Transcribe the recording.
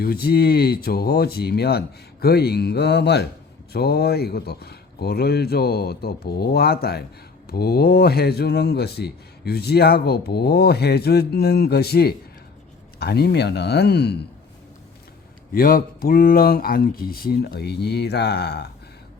유지 조호지면 그 임금을 조 이것도 고를 조 또 보호하다, 보호해 주는 것이, 유지하고 보호해 주는 것이 아니면은 역불능안 기신의니라.